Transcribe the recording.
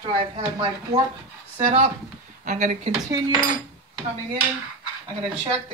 After I've had my pork set up, I'm going to continue coming in. I'm going to check the